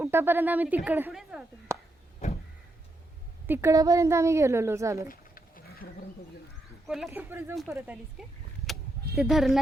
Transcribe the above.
कुठपर्यंत आम्ही तिकडपर्यंत आम्ही गेलेलो चालत. कोल्हापूरपर्यंत जाऊन परत आलीस काय? ते धरणा.